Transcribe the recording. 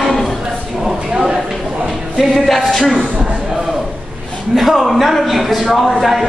Think that that's true? No, none of you, because you're all at diabetes.